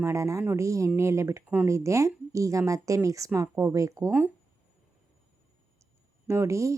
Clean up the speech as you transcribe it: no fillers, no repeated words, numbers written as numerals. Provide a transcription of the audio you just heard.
ಮಾಡೋಣ. ನೋಡಿ, ಎಣ್ಣೆಯಲ್ಲೇ ಬಿಟ್ಕೊಂಡಿದ್ದೆ. ಈಗ ಮತ್ತೆ ಮಿಕ್ಸ್ ಮಾಡ್ಕೋಬೇಕು. ನೋಡಿ.